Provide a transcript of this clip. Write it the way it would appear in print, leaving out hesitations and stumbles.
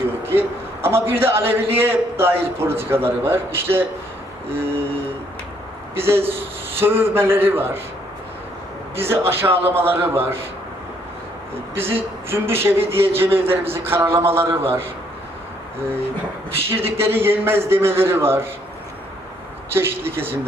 Ki. Ama bir de Aleviliğe dair politikaları var. İşte bize sövmeleri var. Bizi aşağılamaları var. Bizi cümbüş evi diye cemevlerimizi karalamaları var. Pişirdikleri yenmez demeleri var. Çeşitli kesimler.